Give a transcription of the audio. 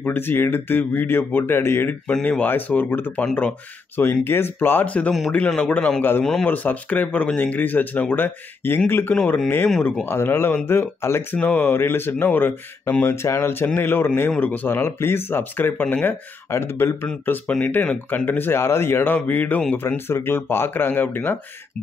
பிடிச்சி எடுத்து வீடியோ போட்டு அப்படி எடிட் பண்ணி வாய்ஸ் ஓவர் கொடுத்து பண்ணுறோம். So in case plots எதுவும் முடியலன்னா கூட நமக்கு அது மூலம் ஒரு சப்ஸ்கிரைபர் கொஞ்சம் இன்க்ரீஸ் ஆச்சுன்னா கூட எங்களுக்குன்னு ஒரு நேம் இருக்கும். அதனால் வந்து அலெக்சினோ ரியல் எஸ்டேட்னா ஒரு நம்ம சேனல் சென்னையில் ஒரு நேம் இருக்கும். ஸோ அதனால் ப்ளீஸ் சப்ஸ்கிரைப் பண்ணுங்கள். அடுத்து bell button press பண்ணிவிட்டு எனக்கு கண்டினியூஸாக யாராவது இடம் வீடு உங்கள் ஃப்ரெண்ட்ஸ் சர்க்கிள் பார்க்குறாங்க அப்படின்னா.